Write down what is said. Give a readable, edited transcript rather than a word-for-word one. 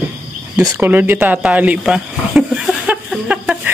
Diyos ko Lord, itatali pa.